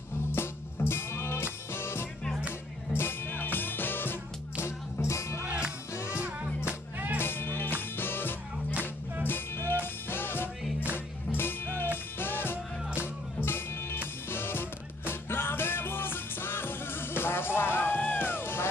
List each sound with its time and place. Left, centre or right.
0.3 s music: left
5.4 s music: right
7.2 s music: left